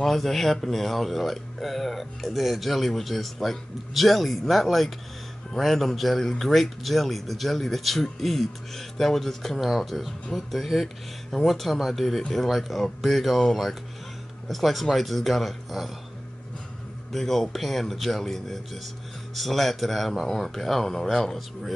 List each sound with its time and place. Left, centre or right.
0.0 s speech: centre
17.1 s speech: centre